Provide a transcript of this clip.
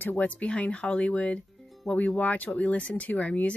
To what's behind Hollywood, what we watch, what we listen to, our music.